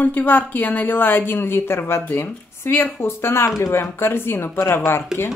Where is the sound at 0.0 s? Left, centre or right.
Left.